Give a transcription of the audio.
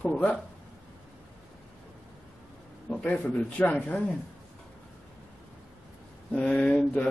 Pull it up. Not bad for a bit of junk, eh? And